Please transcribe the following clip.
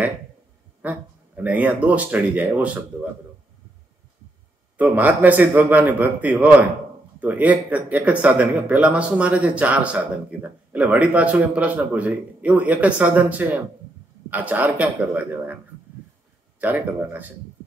હા, અને અહીંયા દોષ ટળી જાય એવો શબ્દ વાપરો. તો મહાત્મ્ય સહિત ભગવાનની ભક્તિ હોય તો એક જ સાધન. પેલામાં શું મારે છે? ચાર સાધન કીધા. એટલે વળી પાછું એમ પ્રશ્ન પૂછે, એવું એક જ સાધન છે એમ? આ ચાર ક્યાં કરવા જવાય એમ? ચારે કરવાના છે.